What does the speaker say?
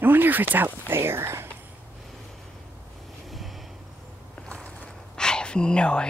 I wonder if it's out there. I have no